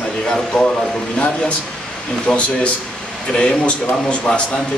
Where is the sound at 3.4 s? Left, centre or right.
Left.